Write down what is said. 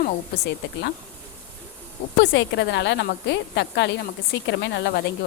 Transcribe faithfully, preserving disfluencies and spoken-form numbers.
நம்ம உப்பு சேர்த்துக்கலாம். உப்பு சேர்க்குறதுனால நமக்கு தக்காளி நமக்கு சீக்கிரமே நல்லா வதங்கி.